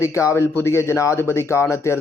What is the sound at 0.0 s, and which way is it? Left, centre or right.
A man's voice, left.